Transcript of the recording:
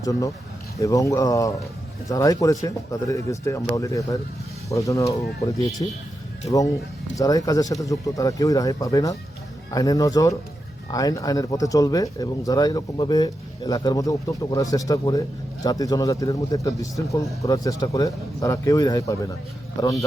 জন্য এবং যারাই করেছে তাদের এগেনস্টে আমরা অলরেডি এফআইআর করার জন্য করে দিয়েছি এবং যারাই কাজের সাথে যুক্ত তারা কেউই রেহাই পাবে না। আইনের নজর, আইন আইনের পথে চলবে এবং যারা এরকমভাবে এলাকার মধ্যে উত্তপ্ত করার চেষ্টা করে, জাতি জনজাতির মধ্যে একটা বিশৃঙ্খল করার চেষ্টা করে, তারা কেউই রেহাই পাবে না। কারণ।